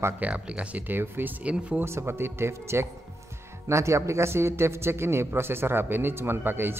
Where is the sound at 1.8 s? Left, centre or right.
Right.